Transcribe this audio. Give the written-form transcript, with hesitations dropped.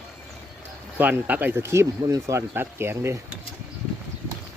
ซ้อนตักไอศครีม บ่แม่นซ้อนตักแกงเด้